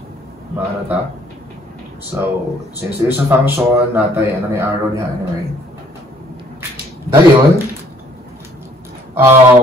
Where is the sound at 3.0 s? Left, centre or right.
Centre.